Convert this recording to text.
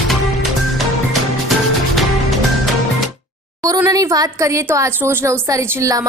કોરોનાની વાત કરીએ તો આજરોજ નવસારી જિલ્લામાં